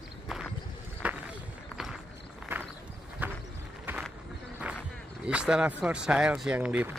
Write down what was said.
Istana Versailles yang di